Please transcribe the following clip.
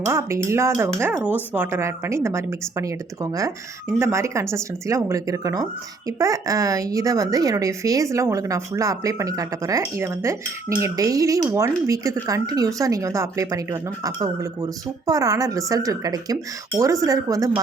அப்படி இல்லாதவங்க rose water add பண்ணி இந்த மாதிரி மிக்ஸ் பண்ணி எடுத்துக்கோங்க. இந்த மாதிரி கன்சிஸ்டன்சியில் உங்களுக்கு இருக்கணும். இப்போ இதை வந்து என்னுடைய ஃபேஸில் உங்களுக்கு நான் ஃபுல்லாக அப்ளை பண்ணி காட்ட போகிறேன். இதை வந்து நீங்கள் டெய்லி 1 வீக்குக்கு கண்டினியூஸாக நீங்கள் வந்து அப்ளை பண்ணிட்டு வரணும். அப்போ உங்களுக்கு ஒரு சூப்பரான ரிசல்ட் கிடைக்கும். ஒரு சிலருக்கு வந்து